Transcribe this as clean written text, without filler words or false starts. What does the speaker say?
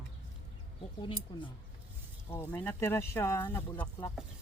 Kukunin ko na. Oh, may natira siya na bulaklak.